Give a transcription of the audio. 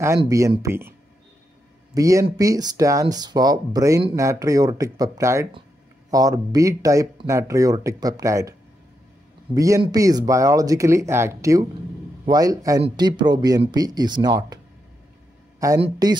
And BNP. BNP stands for brain natriuretic peptide or B-type natriuretic peptide. BNP is biologically active while NT-proBNP is not. NT